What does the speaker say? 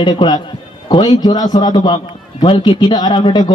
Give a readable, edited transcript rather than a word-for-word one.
कोड़ा कोई जोरा सोरा दो बांग बल्कि तीन आराम नोडे।